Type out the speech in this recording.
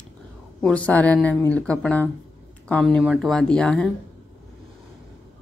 और सारे ने मिलकर अपना काम निमटवा दिया है।